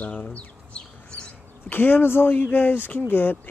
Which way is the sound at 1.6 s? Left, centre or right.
Left.